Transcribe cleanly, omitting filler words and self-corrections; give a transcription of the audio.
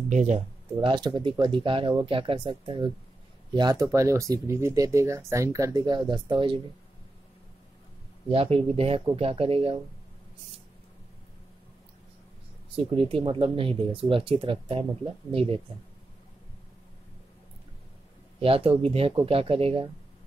भेजा, तो राष्ट्रपति को अधिकार है, वो क्या कर सकता है, या तो पहले वो स्वीकृति दे देगा, साइन कर देगा दस्तावेज में, या फिर विधेयक को क्या करेगा, वो स्वीकृति मतलब नहीं देगा, सुरक्षित रखता है मतलब नहीं देता है, या तो विधेयक को क्या करेगा,